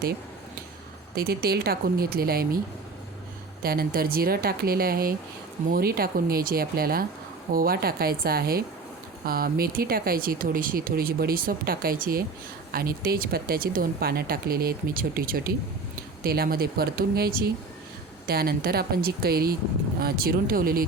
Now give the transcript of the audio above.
तर इथे तेल टाकून घेतलेलं आहे मी. त्यानंतर जिरं टाकलेलं आहे, मोहरी टाकून घ्यायची आहे आपल्याला, ओवा टाकायचा आहे, मेथी टाकायची थोडीशी, थोडीशी बडीसोप टाकायची आहे आणि तेजपत्त्याची 2 पानं टाकलेली आहेत मी छोटी छोटी. तेलामध्ये परतून घ्यायची. त्यानंतर आपण जी कैरी चिरून ठेवलेली.